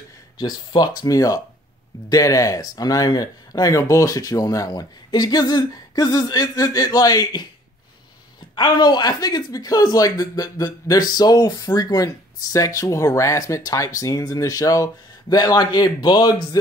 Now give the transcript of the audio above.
just fucks me up. Dead ass. I'm not even gonna bullshit you on that one. It's because it like, I don't know. I think it's because like there's so frequent sexual harassment type scenes in this show that like it bugs.